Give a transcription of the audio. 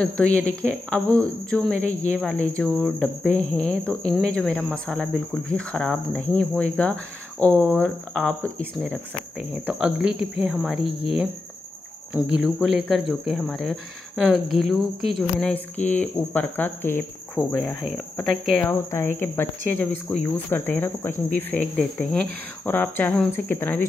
तो ये देखिए अब जो मेरे ये वाले जो डब्बे हैं तो इनमें जो मेरा मसाला बिल्कुल भी ख़राब नहीं होएगा और आप इसमें रख सकते हैं। तो अगली टिप है हमारी ये गिलू को लेकर, जो कि हमारे गिलू की जो है ना इसके ऊपर का कैप खो गया है। पता क्या होता है कि बच्चे जब इसको यूज़ करते हैं ना तो कहीं भी फेंक देते हैं और आप चाहे उनसे कितना भी।